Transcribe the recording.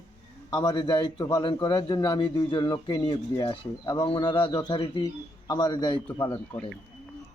আমার এই দায়িত্ব পালন করার জন্য আমি দুইজন লোককে নিয়োগ দিয়ে আসি এবং ওনারা যথারীতি আমার এই দায়িত্ব পালন করেন।